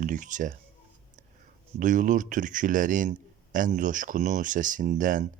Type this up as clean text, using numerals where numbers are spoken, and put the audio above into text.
Güldükçe. Duyulur türkülerin en coşkunu sesinden.